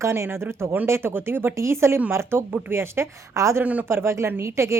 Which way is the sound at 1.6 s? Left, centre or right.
Right.